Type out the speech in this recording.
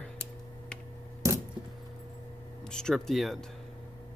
Strip the end.